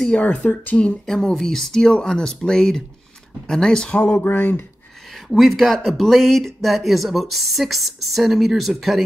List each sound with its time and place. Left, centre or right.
0.0 s speech: left
1.1 s speech: centre
4.2 s speech: left
5.1 s speech: centre